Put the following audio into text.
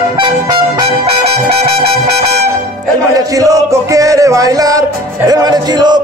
El mariachi loco quiere bailar, el mariachi loco.